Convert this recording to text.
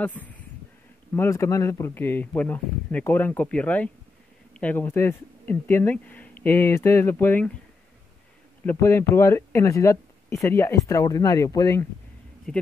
Malos canales porque, bueno, me cobran copyright. Como ustedes entienden, ustedes lo pueden probar en la ciudad y sería extraordinario. Pueden, si tienen